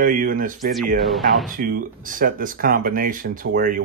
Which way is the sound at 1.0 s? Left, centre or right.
Centre.